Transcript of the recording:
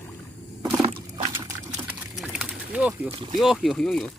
Yo yo yo yo yo yo.